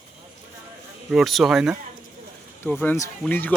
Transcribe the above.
Road show হয় না। তো ফ্রেন্ডস, পুনিজগড়।